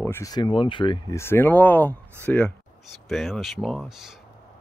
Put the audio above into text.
Once you've seen one tree, you've seen them all. See ya. Spanish moss.